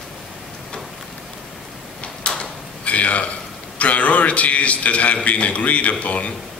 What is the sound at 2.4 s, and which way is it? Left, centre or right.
Drawer open or close, left.